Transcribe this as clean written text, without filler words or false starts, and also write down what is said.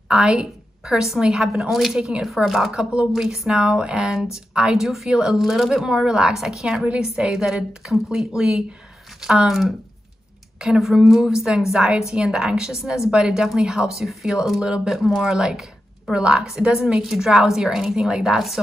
I personally have been only taking it for about a couple of weeks now, and I do feel a little bit more relaxed. I can't really say that it completely kind of removes the anxiety and the anxiousness, but it definitely helps you feel a little bit more like relaxed. It doesn't make you drowsy or anything like that.